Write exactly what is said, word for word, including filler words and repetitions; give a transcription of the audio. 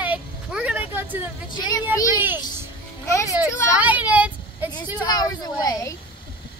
We're gonna go to the Virginia Beach. It's two excited. It's, two, hours away.